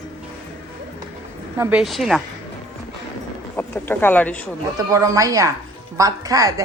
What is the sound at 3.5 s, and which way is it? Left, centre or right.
Speech, centre.